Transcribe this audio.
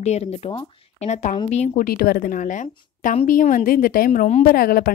அப்படியே இருந்துட்டோம். ஏன்னா தம்பியும் கூட்டிகிட்டு வரதுனால. தம்பியும் வந்து இந்த டைம் ரொம்ப ரகலை பண்ண.